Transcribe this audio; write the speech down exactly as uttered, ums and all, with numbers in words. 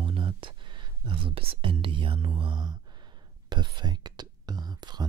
Monat, also bis Ende Januar, perfekt äh,